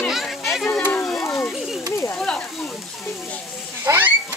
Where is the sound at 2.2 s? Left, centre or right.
Centre.